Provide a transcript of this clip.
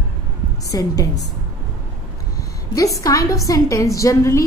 Sentence. This kind of sentence generally